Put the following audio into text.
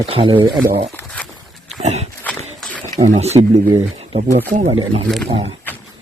တခါလၢအဲၣ်ဒိး စံးဘျုးက့ၤ ဒီပုၢ်ဝဲၢ်ကိးဂၤဒဲးနီၤ လၢတၢ်